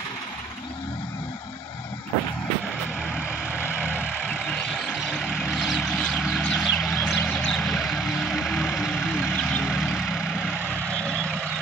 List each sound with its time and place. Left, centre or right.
3.5 s vehicle: right
4.5 s vehicle: centre
5.6 s vehicle: centre
5.9 s vehicle: centre